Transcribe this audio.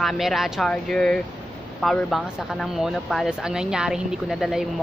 Camera, charger, power bank, saka ng monopod. Ang nangyari, hindi ko nadala yung